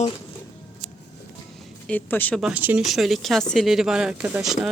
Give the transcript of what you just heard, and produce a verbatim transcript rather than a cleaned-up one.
Evet, Paşabahçe'nin şöyle kaseleri var arkadaşlar.